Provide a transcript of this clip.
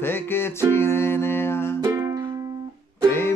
থেকে ছিঁড়ে নেয়া। প্রেম।